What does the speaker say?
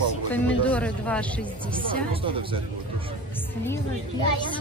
Помидоры 2,60. Слива, персик.